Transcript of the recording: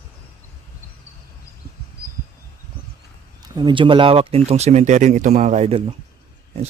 Medyo malawak din tong sementeryong ito mga ka-idol, no? Ayan.